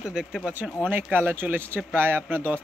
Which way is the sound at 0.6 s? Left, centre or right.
Right.